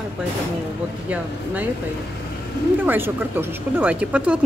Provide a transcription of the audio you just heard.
Поэтому вот я на этой. Ну, давай еще картошечку, давайте подтолкнем.